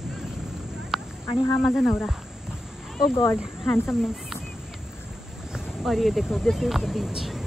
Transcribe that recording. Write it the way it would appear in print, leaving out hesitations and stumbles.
आणि हा माझा नवरा. ओ गॉड, हँडसमनेस. और ये देखो, this is the beach.